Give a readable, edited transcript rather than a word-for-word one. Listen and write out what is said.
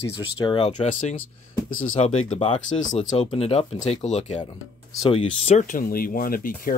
These are sterile dressings. This is how big the box is. Let's open it up and take a look at them. So you certainly want to be careful.